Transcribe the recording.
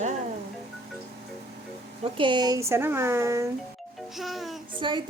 Okay, isa naman. So, ito.